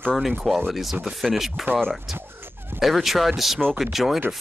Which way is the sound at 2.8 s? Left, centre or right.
Centre.